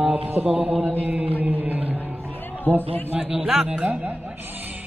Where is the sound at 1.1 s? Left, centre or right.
Right.